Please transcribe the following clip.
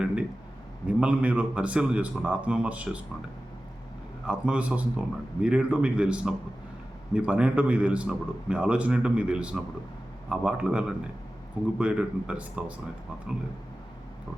రండి. మిమ్మల్ని మీరు పరిశీలన చేసుకోండి, ఆత్మవిమర్శ చేసుకోండి, ఆత్మవిశ్వాసంతో ఉండండి. మీరేంటో మీకు తెలిసినప్పుడు, మీ పని ఏంటో మీకు తెలిసినప్పుడు, మీ ఆలోచన ఏంటో మీకు తెలిసినప్పుడు ఆ బాటలో వెళ్ళండి. కుంగిపోయేటటువంటి పరిస్థితి అవసరం అయితే మాత్రం లేదు.